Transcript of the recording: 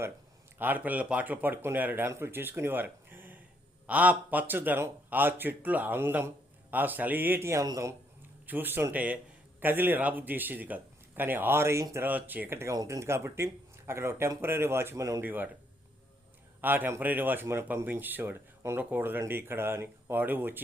ఆడపిల్లలు పాటలు పాడుకునేవారు, డాన్సులు చేసుకునేవారు. ఆ పచ్చదనం, ఆ చెట్ల అందం, ఆ సెలయేటి అందం చూస్తుంటే కదిలి రాబుద్ది చేసేది కాదు. కానీ 6 అయిన తర్వాత చీకటిగా ఉంటుంది కాబట్టి అక్కడ టెంపరీ వాచ్మెన్ ఉండేవాడు. ఆ టెంపరీ వాచ్మెన్ పంపించేవాడు, ఉండకూడదండి ఇక్కడ అని. వాడు వచ్చి.